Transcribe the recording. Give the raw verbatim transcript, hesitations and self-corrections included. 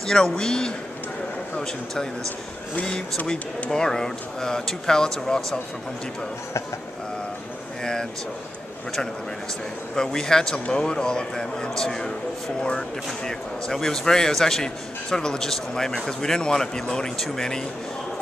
You know, we probably shouldn't tell you this. We so we borrowed uh, two pallets of rock salt from Home Depot, um, and returned it the very next day. But we had to load all of them into four different vehicles, and it was very it was actually sort of a logistical nightmare because we didn't want to be loading too many.